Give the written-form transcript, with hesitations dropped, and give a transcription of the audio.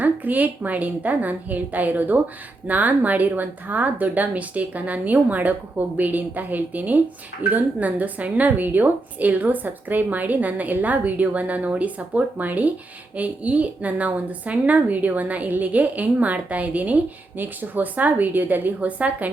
Create ಮಾಡಿ ಅಂತ ನಾನು ಹೇಳ್ತಾ ಇರೋದು. ನಾನು ಮಾಡಿರುವಂತಹ ದೊಡ್ಡ ಮಿಸ್ಟೇಕನ್ನು ನೀವು ಮಾಡೋಕ್ಕೆ ಹೋಗಬೇಡಿ ಅಂತ ಹೇಳ್ತೀನಿ. ಇದೊಂದು ನಂದು ಸಣ್ಣ ವಿಡಿಯೋ. ಎಲ್ಲರೂ ಸಬ್ಸ್ಕ್ರೈಬ್ ಮಾಡಿ, ನನ್ನ ಎಲ್ಲ ವಿಡಿಯೋವನ್ನು ನೋಡಿ ಸಪೋರ್ಟ್ ಮಾಡಿ. ಈ ನನ್ನ ಒಂದು ಸಣ್ಣ ವಿಡಿಯೋವನ್ನು ಇಲ್ಲಿಗೆ ಎಂಡ್ ಮಾಡ್ತಾ ಇದ್ದೀನಿ. ನೆಕ್ಸ್ಟ್ ಹೊಸ ವಿಡಿಯೋದಲ್ಲಿ ಹೊಸ.